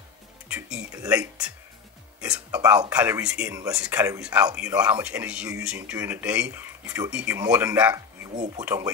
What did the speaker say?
To eat late. It's about calories in versus calories out. You know how much energy you're using during the day. If you're eating more than that, you will put on weight.